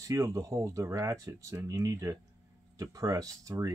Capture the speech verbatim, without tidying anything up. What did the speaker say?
Sealed to hold the ratchets, and you need to depress three.